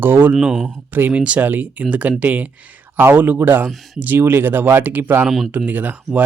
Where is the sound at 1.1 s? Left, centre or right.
Right.